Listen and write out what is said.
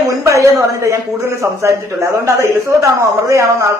മുൻഭാര്യ എന്ന് പറഞ്ഞിട്ട് ഞാൻ കൂടുതലും സംസാരിച്ചിട്ടുള്ളത്. അതുകൊണ്ട് അത് എലിസബത്താണോ അമൃതയാണോ എന്ന്.